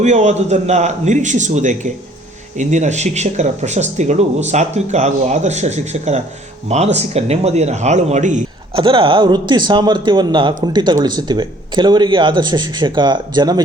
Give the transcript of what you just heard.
ಭವ್ಯವಾದುದನ್ನು ನಿರೀಕ್ಷಿಸುವುದೇಕೆ? ಇಂದಿನ ಶಿಕ್ಷಕರ ಪ್ರಶಸ್ತಿಗಳು ಸಾತ್ವಿಕ ಹಾಗೂ ಆದರ್ಶ ಶಿಕ್ಷಕರ ಮಾನಸಿಕ ನೆಮ್ಮದಿಯನ್ನು ಹಾಳು ಮಾಡಿ ಅದರ ವೃತ್ತಿ ಸಾಮರ್ಥ್ಯವನ್ನು ಕುಂಠಿತಗೊಳಿಸುತ್ತಿವೆ. ಕೆಲವರಿಗೆ ಆದರ್ಶ ಶಿಕ್ಷಕ, ಜನಮೆಚ್ಚುವ.